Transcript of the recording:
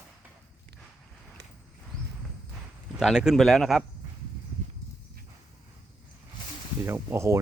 อาจารย์ได้ขึ้นไปแล้วนะครับ เดี๋ยวโอ้โห